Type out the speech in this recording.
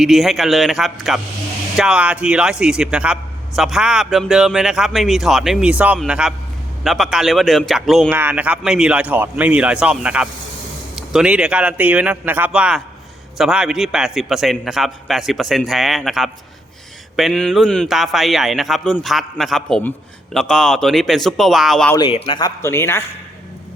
ดีๆให้กันเลยนะครับ กับเจ้า RT 140 นะครับ สภาพเดิมๆเลยนะครับ ไม่มีถอดไม่มีซ่อมนะครับ แล้วประกันเลยว่าเดิมจากโรงงานนะครับ ไม่มีรอยถอดไม่มีรอยซ่อมนะครับ ตัวนี้เดี๋ยวการันตีไว้นะครับว่า สภาพอยู่ที่ 80%นะครับ 80%แท้นะครับ เป็นรุ่นตาไฟใหญ่นะครับ รุ่นพัดนะครับผม แล้วก็ตัวนี้เป็นซุปเปอร์วาล์ววาลเลตนะครับ ตัวนี้นะ